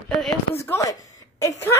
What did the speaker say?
It's going. It kind